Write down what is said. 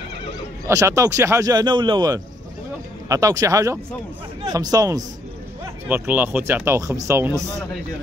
اش عطاوك شي حاجة هنا ولا والو؟ عطاوك شي حاجة؟ 5.5. تبارك الله خوتي عطاو 5.5.